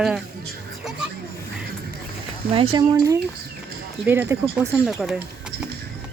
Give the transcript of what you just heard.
মাইশামণি বেড়াতে খুব পছন্দ করে।